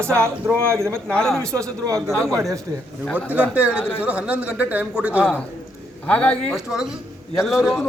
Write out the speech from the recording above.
ದ್ರೋಹ ಆಗಿದೆ, ಮತ್ತೆ ನಾಳೆ ವಿಶ್ವಾಸ ದ್ರೋಹ ಆಗ್ತದೆ ಮಾಡಿ ಅಷ್ಟೇ. ನೀವು 10 ಗಂಟೆ ಹೇಳಿದ್ರಿ ಸರ್, 11 ಗಂಟೆ ಟೈಮ್ ಕೊಟ್ಟಿದ್ದೀವಿ ನಾವು. ಹಾಗಾಗಿ ಅಷ್ಟರೊಳಗೆ ಎಲ್ಲರೂ.